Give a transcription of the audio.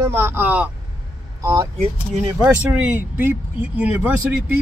University people.